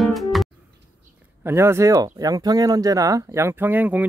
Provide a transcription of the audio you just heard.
안녕하세요. 양평엔 언제나 양평엔.